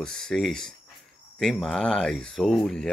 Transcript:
Vocês tem mais, olha.